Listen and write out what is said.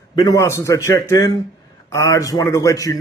Been a while since I checked in. I just wanted to let you